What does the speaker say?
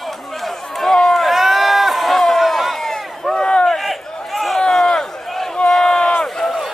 5, 4, 3, 2, 1.